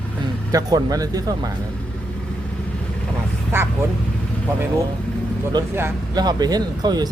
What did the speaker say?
จะคนวันที่เข้ามานั้น เข้ามาสามคนพ่อแม่ลูกรถเสีย แล้วเราไปเห็นเขาอยู่